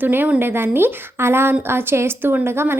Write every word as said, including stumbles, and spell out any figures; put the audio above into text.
ఉండేదాన్ని. అలా చేస్తూ ఉండగా మనకి.